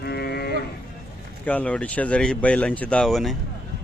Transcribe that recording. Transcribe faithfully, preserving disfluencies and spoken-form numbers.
कालवडी शेजारी ही बैलांची दावण आहे.